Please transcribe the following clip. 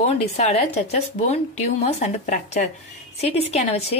Bone disorder such as bone tumours and fracture. CT ஸ்கேனை வச்சு.